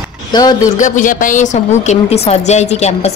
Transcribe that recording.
ତ ଦୁର୍ଗା ପୂଜା ପାଇଁ ସବୁ କେମିତି ସଜାଇଛି କ୍ୟାମ୍ପସ୍।